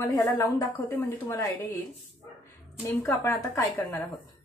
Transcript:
मला ह्याला लावून दाखवते म्हणजे तुम्हाला आयडिया येईल नेमकं आपण आता काय करणार आहोत.